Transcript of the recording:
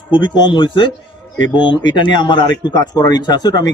খুবই কম হয়েছে এবং এটা নিয়ে আমার আরেকটু কাজ করার ইচ্ছা আছে, ওটা আমি।